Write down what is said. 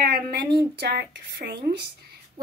There are many dark frames.